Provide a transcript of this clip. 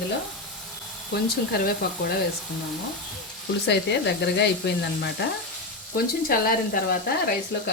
ఇందులో కొంచెం కరివేపాకు కూడా వేసుకున్నాము. పులుసు అయితే దగ్గరగా అయిపోయిందనమాట. కొంచెం చల్లారిన తర్వాత రైస్లో.